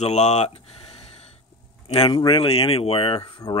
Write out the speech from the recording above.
A lot, and really anywhere around.